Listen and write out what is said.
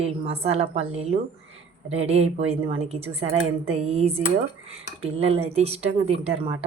మసాలా పల్లీలు రెడీ అయిపోయింది మనకి. చూసారా ఎంత ఈజీయో, పిల్లలు అయితే ఇష్టంగా తింటారన్నమాట.